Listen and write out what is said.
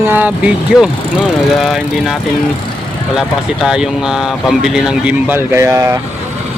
Video, no, hindi natin, wala pa kasi tayong pambili ng gimbal kaya.